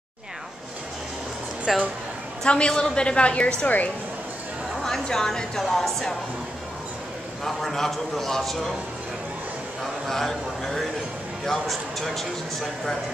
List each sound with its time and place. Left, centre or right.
1.7 s a man's voice: centre
2.4 s a woman's voice: centre
5.0 s speech: centre
7.4 s a man's voice: centre
10.0 s a man's voice: centre